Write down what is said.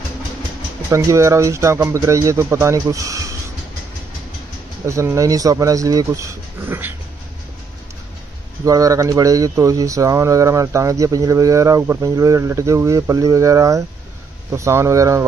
तो टंकी वगैरह इस टाइम कम बिक रही है, तो पता नहीं कुछ ऐसे नई नई शॉप है ना, इसलिए कुछ जुगाड़ वगैरह करनी पड़ेगी। तो इसी सामान वगैरह मैंने टांग दिया, पिंजरे वगैरह ऊपर पिंजरे वगैरह लटके हुए, पल्ली वगैरह है, तो सामान वगैरह।